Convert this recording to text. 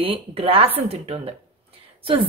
Gross తింటుంది. So.